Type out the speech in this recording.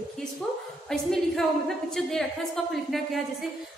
देखिए इसको, और इसमें लिखा हुआ मतलब पिक्चर दे रखा है, इसको आपको लिखना क्या है, जैसे।